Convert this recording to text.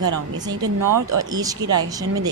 आऊँगी, सही। तो नॉर्थ और ईस्ट की डायरेक्शन में।